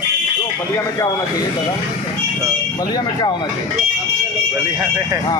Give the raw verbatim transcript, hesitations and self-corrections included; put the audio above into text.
तो बलिया में क्या होना चाहिए दादा? बलिया में क्या होना चाहिए? बलिया में। हाँ।